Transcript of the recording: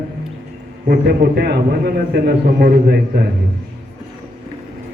मोठ्या मोठ्या आव्हानांना त्यांना सामोरं जायचं आहे.